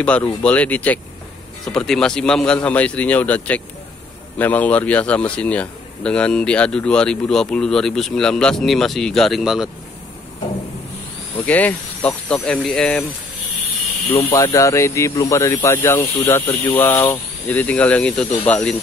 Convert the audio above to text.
Baru, boleh dicek. Seperti Mas Imam kan sama istrinya udah cek. Memang luar biasa mesinnya. Dengan diadu 2020-2019 ini masih garing banget. Oke, stok-stok MBM belum pada ready, belum pada dipajang, sudah terjual. Jadi tinggal yang itu tuh, Bak.